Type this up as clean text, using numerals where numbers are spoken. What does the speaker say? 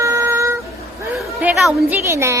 배가 움직이네.